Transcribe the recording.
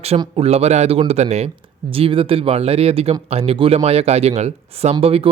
ഉള്ളവരായതുകൊണ്ട് തന്നെ ജീവിതത്തിൽ വളരെയധികം അനുകൂലമായ കാര്യങ്ങൾ സംഭവിക്കുവാൻ.